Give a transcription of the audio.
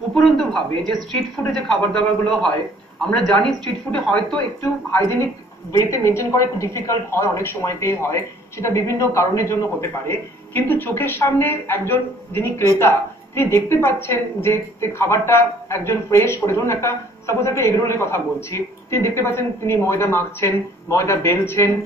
উপরন্তু ভাবে যে স্ট্রিট ফুডে যে খাবার দাবারগুলো হয়, আমরা জানি স্ট্রিট ফুডে হয়তো একটু হাইজেনিক ওয়েতে মেনটেন করা একটু ডিফিকাল্ট হয়, অনেক সময়তেই হয়, সেটা বিভিন্ন কারণের জন্য হতে পারে। কিন্তু চোখের সামনে একজন যিনি ক্রেতা, তিনি দেখতে পাচ্ছেন যে খাবারটা একজন ফ্রেশ করে, ধরুন একটা সাপোজ একটা এগরোলের কথা বলছি, তিনি দেখতে পাচ্ছেন তিনি ময়দা মাখছেন, ময়দা বেলছেন।